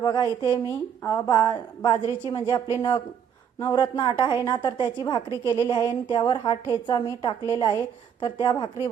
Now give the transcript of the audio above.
बघा, इथे मी बाजरीची म्हणजे आपली नवरत्न आटा आहे ना, तर त्याची भाकरी केलेली आहे आणि त्यावर हा ठेचा मी टाकलेला आहे. तर त्या भाकरी.